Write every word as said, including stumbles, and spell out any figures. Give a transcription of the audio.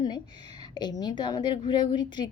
এমনি তো আমাদের ঘোরাঘুরি।